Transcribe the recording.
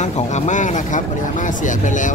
านของอาม่านะครับวันนี้อาม่าเสียไปแล้ว